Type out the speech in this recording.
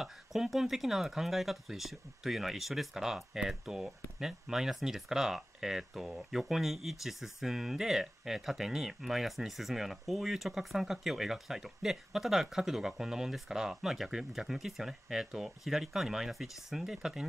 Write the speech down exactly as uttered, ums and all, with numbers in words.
根本的な考え方と一緒というのは一緒ですから、えっと、ね、マイナスにですから、えっと、横にいち進んで、えー、縦にマイナスに進むような、こういう直角三角形を描きたいと。で、まあ、ただ角度がこんなもんですから、まあ逆、逆向きですよね。えっと、左側にマイナスいち進んで、縦に